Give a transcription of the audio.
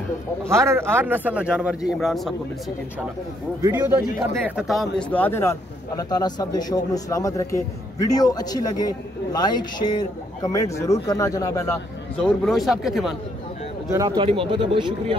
ہر ہر نسل دا جانور جی عمران صاحب کول ملسی جی انشاءاللہ۔ ویڈیو دا جی کردے اختتام اس دعا دے نال، اللہ تعالیٰ سب دے شوق نوں سلامت رکھے۔ ویڈیو اچھی لگے، like, share, comment ضرور کرنا جناب اعلیٰ۔ ظہور بلوچ صاحب کتھے ون؟ جناب، تہاڈی محبت دا بہت شکریہ۔